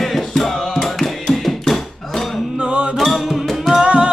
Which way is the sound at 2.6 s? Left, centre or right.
Right.